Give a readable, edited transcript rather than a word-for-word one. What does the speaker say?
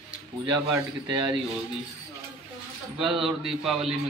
पूजा पाठ की तैयारी होगी बस। और दीपावली में।